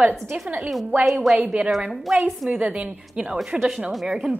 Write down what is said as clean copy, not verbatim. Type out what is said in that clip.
But it's definitely way, way better and way smoother than, you know, a traditional American